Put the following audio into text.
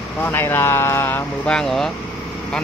Con này là 13 ngựa.